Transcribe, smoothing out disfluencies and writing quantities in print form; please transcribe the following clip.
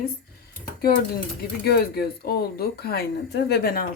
Gördüğünüz gibi göz göz oldu, kaynadı ve ben